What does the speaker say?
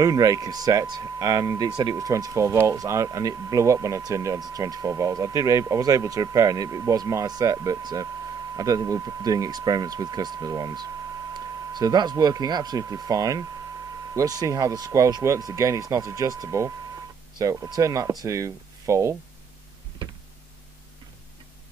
Moonraker set, and it said it was 24 volts, and it blew up when I turned it on to 24 volts. I was able to repair it. It was my set, but I don't think we're doing experiments with customer ones. So that's working absolutely fine. Let's see how the squelch works. Again, it's not adjustable. So we'll turn that to full.